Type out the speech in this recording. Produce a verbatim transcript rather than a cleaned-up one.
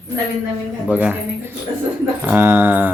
नवीन नवीन बघा. हा.